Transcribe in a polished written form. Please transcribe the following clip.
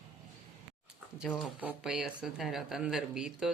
જો પોપૈયો સુધાર્યો તો અંદર બી તો.